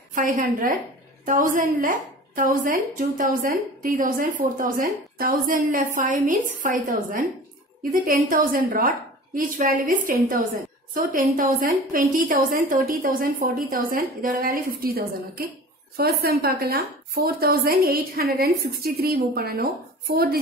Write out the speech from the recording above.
500, 1000ல 1000, 2000, 3000, 4000, 1000ல 5 means 5000. இது 10,000 rod. Each value is 10,000. So 10,000, 20,000, 30,000, 40,000. இதோட value 50,000. Okay. First sum பார்க்கலாம். 4863 move பண்ணணும். 4.